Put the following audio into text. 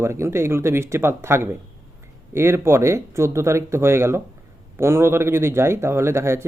পারে, কিন্তু এইগুলোতে বৃষ্টিপাত থাকবে। এরপরে 14 তারিখ তো হয়ে গেল, 15 তারিখে যদি যাই তাহলে দেখা যাচ্ছে।